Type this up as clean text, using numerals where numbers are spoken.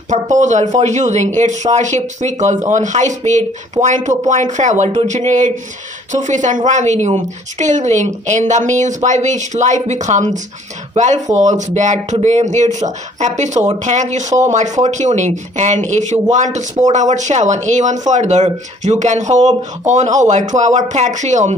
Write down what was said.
Proposal for using its Starship vehicles on high-speed point-to-point travel to generate sufficient revenue. Stealthing in the means by which life becomes. Well, folks, that today it's episode. Thank you so much for tuning. And if you want to support our channel even further, you can hop on over to our Patreon.